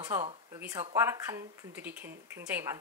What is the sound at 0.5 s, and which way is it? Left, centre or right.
Speech, centre.